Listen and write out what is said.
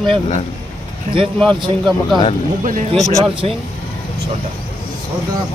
में जेतमाल सिंह का मकान, जेतमाल सिंह।